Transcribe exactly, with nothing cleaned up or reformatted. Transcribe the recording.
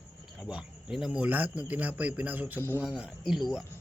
Aba, tingnan mo, lahat ng tinapay pinasok sa bunganga, iluwa.